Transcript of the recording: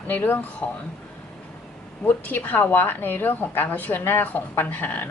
ในเรื่องของ วุฒิภาวะในเรื่องของการเผชิญหน้าของปัญหา